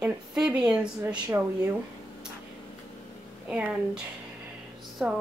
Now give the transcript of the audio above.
Amphibians to show you. And so.